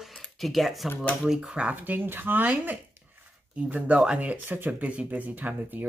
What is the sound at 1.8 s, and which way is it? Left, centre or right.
Speech, right.